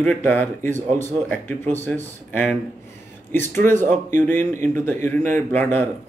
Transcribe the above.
Ureter is also active process, and storage of urine into the urinary bladder.